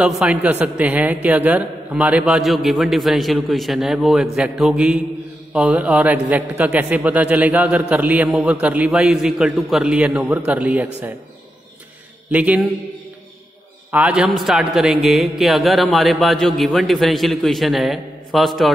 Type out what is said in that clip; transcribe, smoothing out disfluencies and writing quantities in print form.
तब फाइंड कर सकते हैं कि अगर हमारे पास जो given differential equation है वो एग्जैक्ट होगी, और एग्जैक्ट का कैसे पता चलेगा? अगर curly m over curly y is equal to curly n over curly x है। लेकिन आज हम स्टार्ट करेंगे कि अगर हमारे पास जो given differential equation है फर्स्ट।